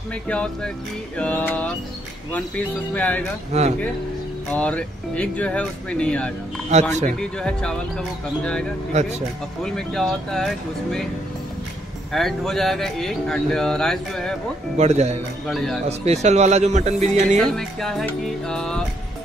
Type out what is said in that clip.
में क्या होता है कि वन पीस उसमें आएगा, ठीक है, और एक जो है उसमें नहीं आएगा। अच्छा। क्वांटिटी जो है चावल का वो कम जाएगा, ठीक है। और फुल में क्या होता है कि उसमें ऐड हो जाएगा एक, एंड राइस जो है वो बढ़ जाएगा। बढ़ जाएगा। और स्पेशल वाला जो मटन बिरयानी है में क्या है कि